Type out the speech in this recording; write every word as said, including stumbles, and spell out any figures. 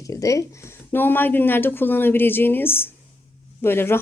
Şekilde. Normal günlerde kullanabileceğiniz böyle rahat.